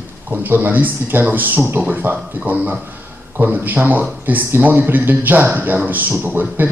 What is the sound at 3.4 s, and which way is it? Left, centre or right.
A man's voice, right.